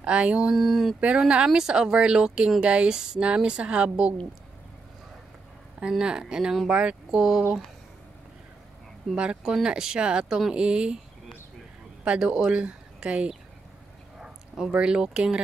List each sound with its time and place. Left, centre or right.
0.0 s a sound: centre
0.6 s a sound: centre
1.0 s a woman's voice: centre
5.8 s a woman's voice: centre
9.1 s a woman's voice: centre
12.0 s speech: centre
14.7 s a woman's voice: centre